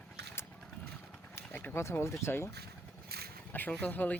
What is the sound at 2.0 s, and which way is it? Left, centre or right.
Speech, left.